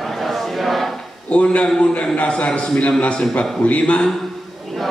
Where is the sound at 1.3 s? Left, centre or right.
Left.